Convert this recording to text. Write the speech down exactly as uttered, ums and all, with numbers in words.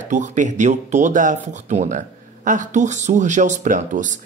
Arthur perdeu toda a fortuna. Arthur surge aos prantos.